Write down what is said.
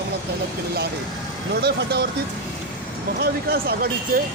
प्रमाणात तैनात केलेला आहे. लोढे फाट्यावरतीच महाविकास आघाडीचे.